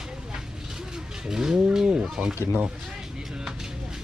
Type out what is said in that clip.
โอ้ของกินเนาะ